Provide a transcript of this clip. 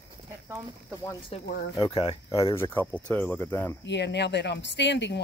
Picked them, the ones that were. Okay. Oh, there's a couple too. Look at them. Yeah, now that I'm standing.